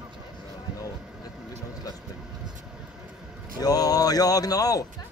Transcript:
Ja, genau. Jetzt muss ich noch gleich springen. Ja, ja, genau.